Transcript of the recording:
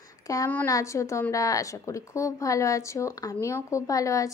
কেমন আছো তোমরা? আশা করি খুব ভালো আছো। আমিও খুব ভালো আছি।